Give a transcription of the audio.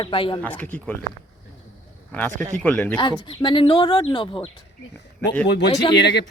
পাই আমরা। আজকে কি করলেন? মানে আজকে কি করলেন বিক্ষোভ? মানে no road no vote. বলছি এর আগে।